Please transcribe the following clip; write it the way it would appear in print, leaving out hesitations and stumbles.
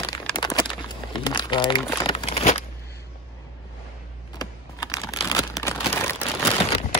Beef bites.